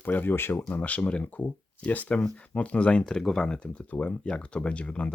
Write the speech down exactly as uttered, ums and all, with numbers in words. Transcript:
Pojawiło się na naszym rynku. Jestem mocno zaintrygowany tym tytułem, jak to będzie wyglądało.